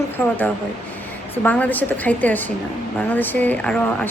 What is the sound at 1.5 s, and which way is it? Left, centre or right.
A woman's voice, centre.